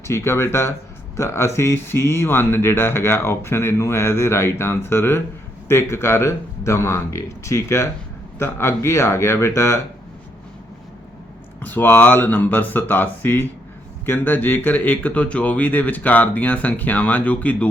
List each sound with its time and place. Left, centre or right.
0.1 s speech: left
11.6 s speech: left